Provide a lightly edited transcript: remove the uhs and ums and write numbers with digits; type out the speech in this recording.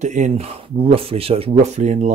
It in roughly, so it's roughly in